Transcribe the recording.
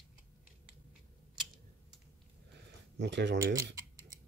Donc là j'enlève.